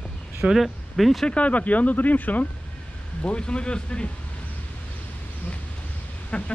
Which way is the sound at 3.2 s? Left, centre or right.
Left.